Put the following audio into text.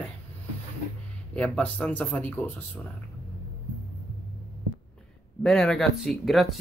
È abbastanza faticoso a suonarlo. Bene ragazzi, grazie.